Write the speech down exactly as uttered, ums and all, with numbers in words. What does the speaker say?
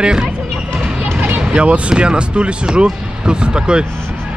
Я вот судья на стуле сижу. Тут такой.